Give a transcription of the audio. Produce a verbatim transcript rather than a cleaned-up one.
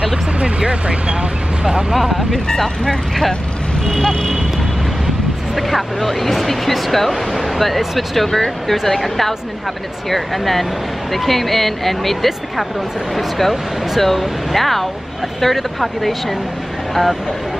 It looks like I'm in Europe right now, but I'm not. I'm in South America. This is the capital. It used to be Cusco, but it switched over. There was like a thousand inhabitants here, and then they came in and made this the capital instead of Cusco. So now a third of the population of